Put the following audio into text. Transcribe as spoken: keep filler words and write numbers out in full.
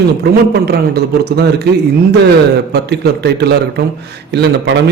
இவங்க ப்ரொமோட் பண்ணுறாங்கன்றதை பொறுத்து தான் இருக்குது. இந்த பர்டிகுலர் டைட்டிலாக இருக்கட்டும், இல்லை இந்த படமே.